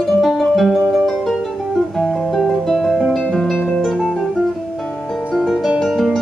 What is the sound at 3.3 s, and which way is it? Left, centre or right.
Music, centre.